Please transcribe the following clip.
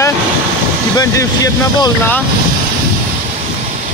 I będzie już jedna wolna.